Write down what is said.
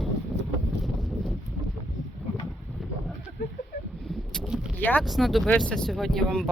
Як знадобився сьогодні вам